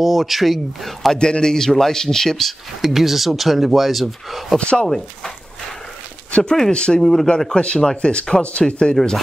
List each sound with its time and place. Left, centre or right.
0.0 s speech: centre
1.1 s a man's voice: centre
2.8 s speech: centre
4.6 s speech: left
4.8 s a man's voice: centre
6.7 s speech: left
7.0 s a man's voice: centre
8.4 s speech: left
8.9 s a man's voice: centre